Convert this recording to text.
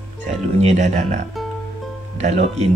Selalunya dah nak dah log in.